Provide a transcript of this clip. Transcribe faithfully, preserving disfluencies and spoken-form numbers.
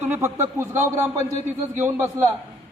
तुम्ही फक्त कुसगाव ग्रामपंचायतीचंच घेऊन बसला.